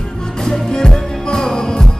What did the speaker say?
Take it anymore.